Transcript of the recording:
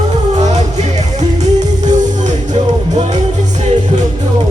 흐르는 눈물도 슬픔도.